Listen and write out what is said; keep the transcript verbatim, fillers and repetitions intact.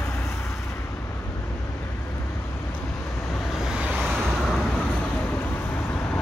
(no speech)